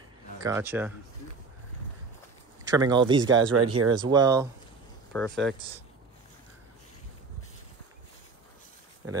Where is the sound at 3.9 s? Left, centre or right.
Centre.